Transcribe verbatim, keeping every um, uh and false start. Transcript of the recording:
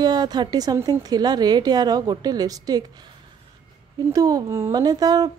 Thirty something ଥିଲା rate ୟାର ଗୋଟେ ଲିପଷ୍ଟିକ୍, କିନ୍ତୁ ମାନେ ତାର।